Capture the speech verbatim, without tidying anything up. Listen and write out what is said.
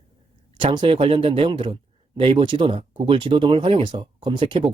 장소에 관련된 내용들은 네이버 지도나 구글 지도 등을 활용해서 검색해보고.